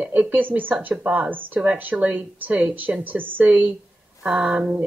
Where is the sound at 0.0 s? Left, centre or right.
Right.